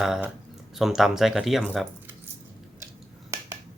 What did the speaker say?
ส้มตำใส่กระเทียมครับ